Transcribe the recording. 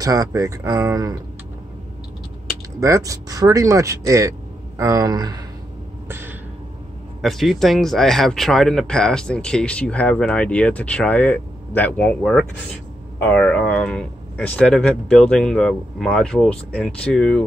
Topic. That's pretty much it. A few things I have tried in the past, in case you have an idea to try it that won't work, are instead of it building the modules into